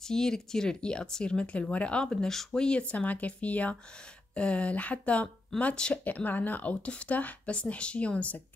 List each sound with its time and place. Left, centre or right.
0.1 s speech: centre